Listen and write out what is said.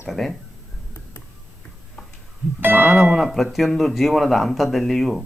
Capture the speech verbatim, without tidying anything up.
ಮಾನವನ ಪ್ರತಿಯೊಂದು ಜೀವನದ ಹಂತದಲ್ಲಿಯೂ.